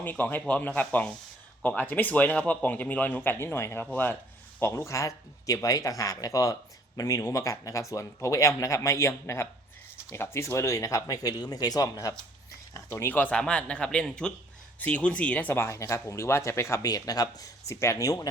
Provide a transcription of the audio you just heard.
มีกล่องให้พร้อมนะครับ กล่องอาจจะไม่สวยนะครับเพราะกล่องจะมีรอยหนูกัดนิดหน่อยนะครับเพราะว่ากล่องลูกค้าเก็บไว้ต่างหากแล้วก็มันมีหนูมากัดนะครับ ส่วน power amp นะครับไม่เอี่ยมนะครับ นี่ครับสีสวยเลยนะครับไม่เคยรื้อไม่เคยซ่อมนะครับ ตัวนี้ก็สามารถนะครับเล่นชุด4คูณ4ได้สบายนะครับ ผมหรือว่าจะไปขับเบสนะครับ 18 นิ้ว